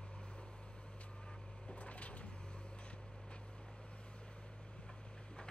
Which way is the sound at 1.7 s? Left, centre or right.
Left.